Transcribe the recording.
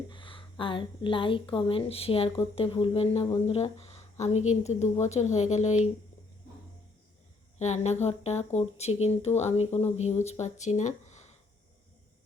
আর like, comment, share করতে ভুলবেন না বন্ধুরা। আমি কিন্তু 2 বছর হয়ে গেল এই রান্নাঘরটা করছি, কিন্তু আমি কোনো ভিউজ পাচ্ছি না।